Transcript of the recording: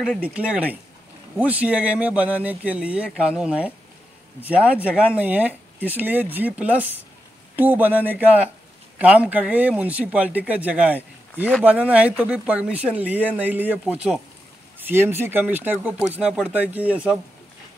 Declared है, उस area में बनाने के लिए कानून है। जहाँ जगह नहीं है, इसलिए G+2 बनाने का काम कर रहे हैं। म्यूनसिपालिटी का जगह है, ये बनाना है तो भी परमिशन लिए नहीं लिए पूछो। सीएमसी कमिश्नर को पूछना पड़ता है कि ये सब।